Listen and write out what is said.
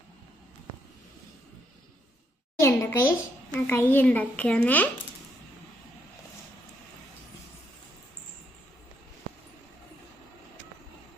ഉണ്ട് കൈ, ഞാൻ കൈ ഉണ്ടാക്കുകയാണേ.